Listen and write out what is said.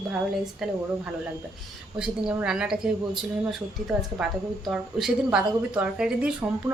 ভালো লেগেছে, তাহলে ওরও ভালো লাগবে। ও সেদিন যেমন রান্নাটা খেয়ে বলছিল, হেমা সত্যি তো আজকে বাঁধাকপির তরকারি, সেদিন বাঁধাকপির তরকারি দিয়ে সম্পূর্ণ।